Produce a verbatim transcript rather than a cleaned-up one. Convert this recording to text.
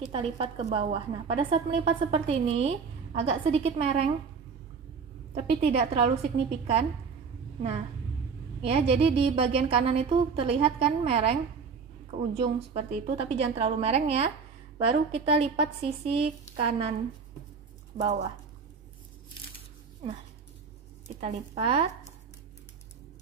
Kita lipat ke bawah. Nah, pada saat melipat seperti ini, agak sedikit mereng, tapi tidak terlalu signifikan. Nah, ya, jadi di bagian kanan itu terlihat kan mereng ke ujung seperti itu, tapi jangan terlalu mereng ya. Baru kita lipat sisi kanan bawah. Nah, kita lipat.